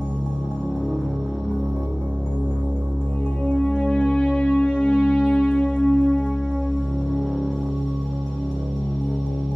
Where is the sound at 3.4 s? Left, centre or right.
Left.